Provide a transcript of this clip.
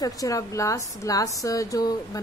Structure of glass, glass जो।